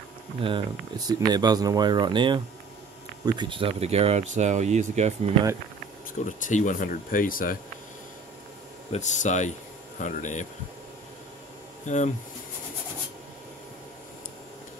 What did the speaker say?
It's sitting there buzzing away right now. We picked it up at a garage sale years ago from my mate. It's got a T100P, so let's say 100 amp.